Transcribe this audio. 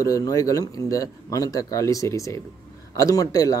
நோய்களும் இந்த மணத்தக்காளி சரி செய்யுது. அது மட்டும் இல்லாமல்.